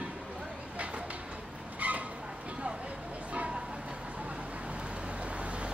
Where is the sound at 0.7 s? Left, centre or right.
Right.